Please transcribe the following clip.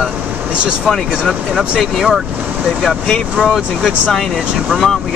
It's just funny because in upstate New York, they've got paved roads and good signage. In Vermont, we